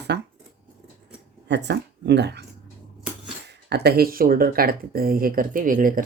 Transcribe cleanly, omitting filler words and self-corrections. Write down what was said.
असा ह्याचा गळा. आता हे शोल्डर काढते, हे करते, वेगळे करते.